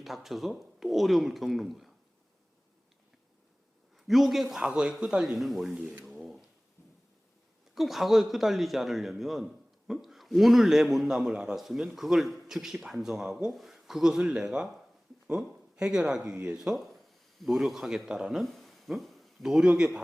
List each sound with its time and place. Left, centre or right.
0.0 s a man's voice: centre
3.9 s a man's voice: centre
6.1 s a sound: centre
7.8 s a man's voice: centre